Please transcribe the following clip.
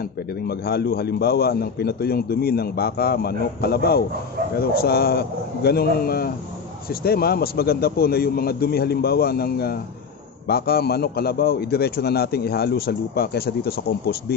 Pwede rin maghalo halimbawa ng pinatuyong dumi ng baka, manok, kalabaw. Pero sa ganong sistema, mas maganda po na yung mga dumi halimbawa ng baka, manok, kalabaw, idiretso na nating ihalo sa lupa kaysa dito sa compost bin.